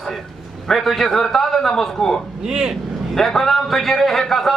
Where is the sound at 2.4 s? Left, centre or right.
Centre.